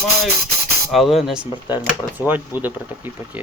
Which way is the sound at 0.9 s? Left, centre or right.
Centre.